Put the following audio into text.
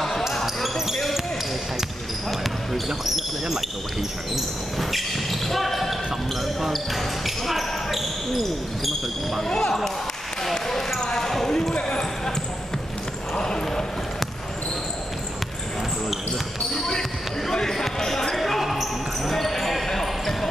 佢一嚟到個氣場都唔同，揼兩分，唔知乜水公辦。佢個樣都點解咧？